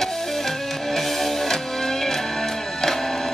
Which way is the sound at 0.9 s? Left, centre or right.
Centre.